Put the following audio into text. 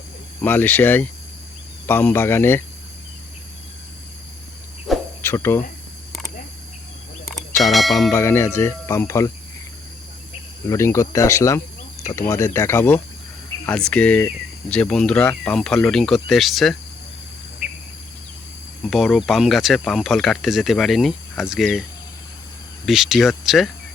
মালয়েশিয়ায় পাম বাগানে, ছোট চারা পাম বাগানে আজ পাম ফল লোডিং করতে আসলাম। তো তোমাদের দেখাবো আজকে যে বন্ধুরা পাম ফল লোডিং করতে এসছে, বড় পাম গাছে পাম ফল কাটতে যেতে পারেনি, আজকে বৃষ্টি হচ্ছে।